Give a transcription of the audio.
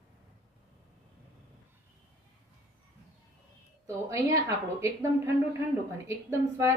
તો અહીંયા આપણું એકદમ ઠંડુ ઠંડુ અને એકદમ સ્વાદ.